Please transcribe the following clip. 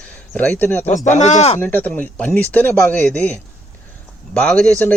రైతుని అతను బాగా చేస్తుందంటే అతను అన్ని ఇస్తేనే బాగా అయ్యేది. బాగా చేసిన.